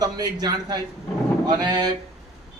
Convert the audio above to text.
તમને એક જાણ થાય અને.